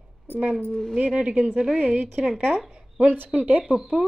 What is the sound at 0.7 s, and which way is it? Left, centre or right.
Speech, centre.